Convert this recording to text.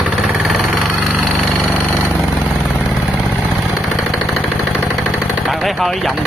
Bạn thấy hơi giọng.